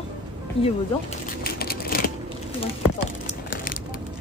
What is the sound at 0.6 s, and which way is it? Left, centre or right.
Speech, centre.